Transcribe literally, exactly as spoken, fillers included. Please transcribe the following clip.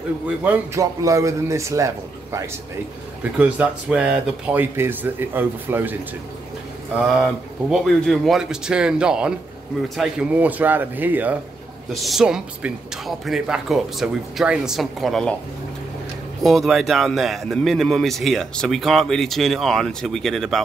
It, it won't drop lower than this level, basically, because that's where the pipe is that it overflows into. Um, but what we were doing while it was turned on, we were taking water out of here, the sump's been topping it back up, so we've drained the sump quite a lot. All the way down there, and the minimum is here, so we can't really turn it on until we get it about